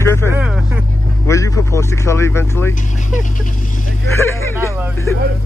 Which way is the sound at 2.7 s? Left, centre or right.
Left.